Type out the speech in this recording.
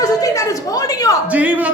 Is the thing that is holding you up? ജീവിത.